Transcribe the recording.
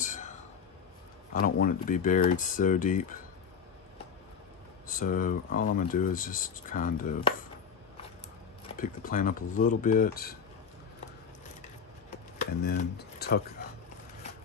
I don't want it to be buried so deep. So all I'm gonna do is just kind of pick the plant up a little bit and then tuck.